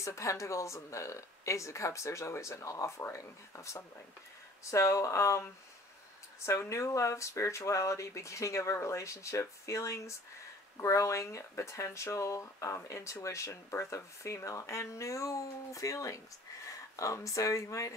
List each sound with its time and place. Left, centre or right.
0.0 s speech: left